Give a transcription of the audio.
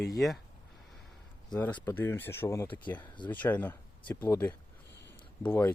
Є. Зараз подивимося, що воно таке. Звичайно, ці плоди бувають.